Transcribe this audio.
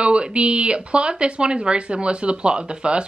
So the plot of this one is very similar to the plot of the first